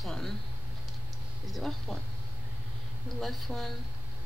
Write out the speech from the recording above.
One is the left one. The left one.